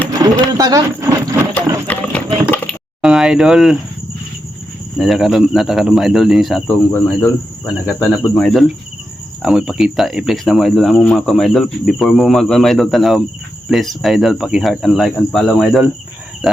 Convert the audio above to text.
Dugay ng tagak. Mga idol, nata karon mga idol din sa atong kuan mga idol, panagatan na pud mga idol. Amoy pakita i-flex na mga idol among mga kuan mga idol. Before mo mag kuan mga idol tan-aw, please idol paki heart and like and follow mga idol.